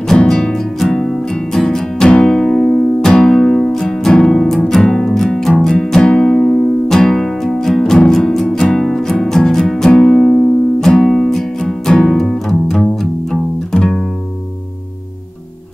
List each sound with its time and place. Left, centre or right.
0.1 s music: centre
10.1 s music: centre